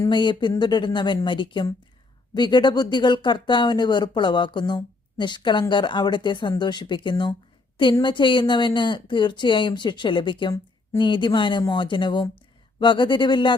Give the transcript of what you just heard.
തിന്മയെ പിന്തുടരുന്നവൻ മരിക്കും. വികടബുദ്ധികൾ കർത്താവിന് വെറുപ്പുളവാക്കുന്നു. നിഷ്കളങ്കർ അവിടത്തെ സന്തോഷിപ്പിക്കുന്നു. തിന്മ ചെയ്യുന്നവന് തീർച്ചയായും ശിക്ഷ ലഭിക്കും. നീതിമാന് മോചനവും. വകതിരിവില്ലാത്ത